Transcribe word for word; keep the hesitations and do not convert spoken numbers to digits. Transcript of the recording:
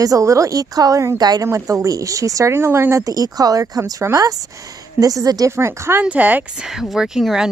Use a little e-collar and guide him with the leash. He's starting to learn that the e-collar comes from us. This is a different context, working around.